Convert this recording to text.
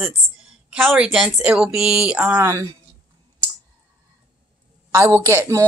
It's calorie dense, it will be, I will get more.